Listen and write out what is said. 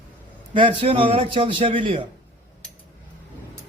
Versiyon olarak çalışabiliyor.